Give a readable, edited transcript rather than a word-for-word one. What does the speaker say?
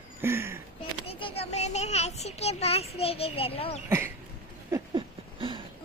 जल्दी से कमरे में हैशी के पास लेके चलो।